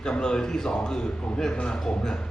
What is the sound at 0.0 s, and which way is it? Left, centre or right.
A man's voice, left.